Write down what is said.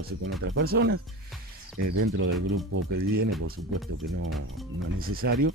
Con otras personas. Dentro del grupo que viene, por supuesto que no es necesario.